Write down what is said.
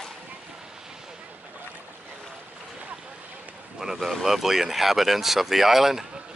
One of the lovely inhabitants of the island.